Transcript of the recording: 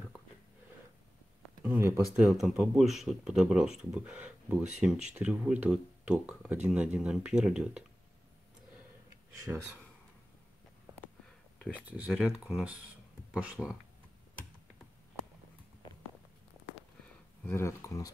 Так вот. Ну, я поставил там побольше, вот подобрал, чтобы было 7,4 вольта. Вот ток 1,1 ампер идет. Сейчас. То есть зарядка у нас пошла. Зарядка у нас.